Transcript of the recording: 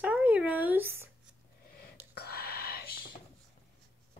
Sorry, Rose. Gosh.